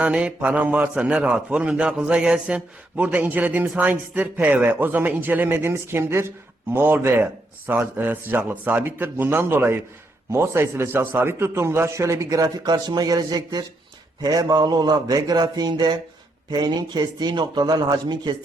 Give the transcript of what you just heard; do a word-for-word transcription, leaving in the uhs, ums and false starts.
Yani param varsa ne rahat formülünden aklınıza gelsin. Burada incelediğimiz hangisidir? P V. O zaman incelemediğimiz kimdir? Mol ve sıcaklık sabittir. Bundan dolayı mol sayısı ve sıcaklık sabit tuttuğumda şöyle bir grafik karşıma gelecektir. P'ye bağlı olarak V grafiğinde P'nin kestiği noktalarla hacmin kestiği